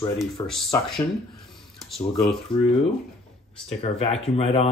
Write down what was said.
Ready for suction. So we'll go through, stick our vacuum right on.